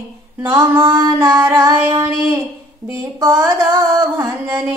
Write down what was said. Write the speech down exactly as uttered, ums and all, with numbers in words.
ନମ ନାରାୟଣୀ ବିପଦ ଭଞ୍ଜନୀ।